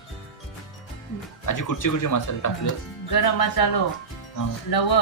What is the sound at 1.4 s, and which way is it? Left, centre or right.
Speech, left.